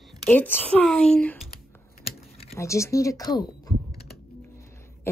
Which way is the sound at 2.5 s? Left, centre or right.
Centre.